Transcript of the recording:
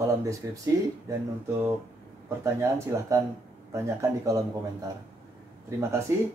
Kolom deskripsi, dan untuk pertanyaan silahkan tanyakan di kolom komentar. Terima kasih.